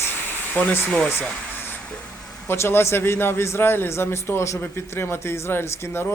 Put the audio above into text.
Понеслося. Почалася війна в Ізраїлі, замість того, щоб підтримати ізраїльський народ.